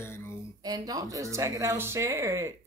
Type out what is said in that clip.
Channel. And don't just check it out, share it.